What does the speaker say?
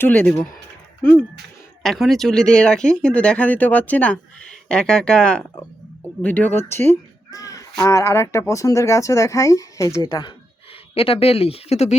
চুলে দেব। এখনই চুলি দিয়ে রাখি, কিন্তু দেখা দিতে পারছি না, একা একা ভিডিও করছি। আর একটা পছন্দের গাছও দেখাই, এই যে এটা বেলি, কিন্তু।